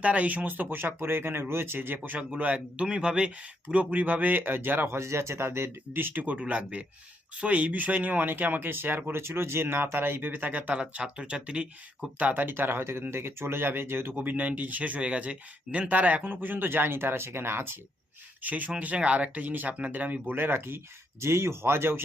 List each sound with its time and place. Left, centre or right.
0.0 s speech: right
2.1 s speech: right
4.9 s speech: right
6.2 s speech: right
10.8 s speech: right
12.3 s speech: right
14.2 s speech: right
16.2 s speech: right
18.4 s speech: right